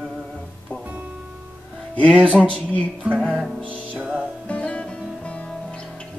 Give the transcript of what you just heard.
Isn't she precious?